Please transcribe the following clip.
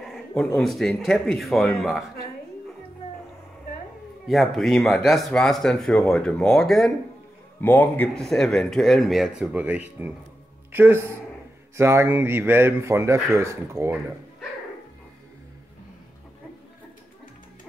Und uns den Teppich voll macht. Ja, prima, das war's dann für heute Morgen. Morgen gibt es eventuell mehr zu berichten. Tschüss, sagen die Welpen von der Fürstenkrone.